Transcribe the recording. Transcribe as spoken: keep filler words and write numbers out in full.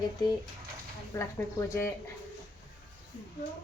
ಆಗೈತಿ ಲಕ್ಷ್ಮೀ ಪೂಜೆ.